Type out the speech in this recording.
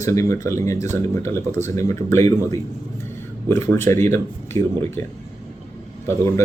Centimetre അല്ലെങ്കിൽ 5 centimetre അല്ലെങ്കിൽ 10 centimetre blade മതി ഒരു ഫുൾ ശരീരം കീറി മുറിക്കാൻ. അപ്പം അതുകൊണ്ട്.